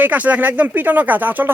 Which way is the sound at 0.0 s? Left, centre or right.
Centre.